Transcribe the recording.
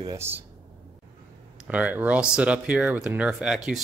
This. All right, we're all set up here with the Nerf